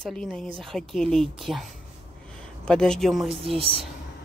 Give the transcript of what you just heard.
С Алиной не захотели идти. Подождем их здесь.